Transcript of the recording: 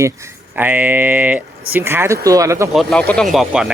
ไอ สินค้าทุกตัวเราก็ต้องบอกก่อน